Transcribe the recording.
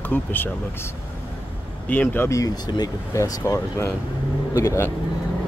Coupish that looks. BMW used to make the best cars, man. Look at that.